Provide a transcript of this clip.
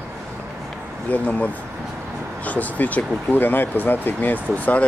Jednom od, što se tiče kulture, najpoznatijeg mjesta u Sarajevu.